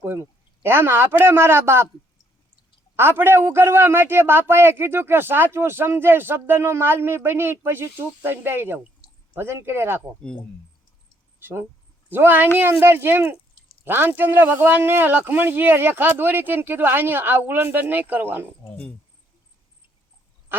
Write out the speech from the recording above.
કોઈ એમ આપણે મારા બાપ આપણે ઉગરવા માટે બાપાએ કીધું કે સાચું સમજે શબ્દનો માલમી બની પછી ચૂપ થઈને બેહી રહેવું, ભજન કરી રાખો. શું જો આની અંદર જેમ રામચંદ્ર ભગવાનને લક્ષ્મણજીએ રેખા દોરી હતી ને કીધું આની આ ઉલ્લંઘન નહીં કરવાનું.